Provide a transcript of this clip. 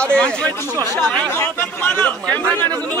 Cameraman.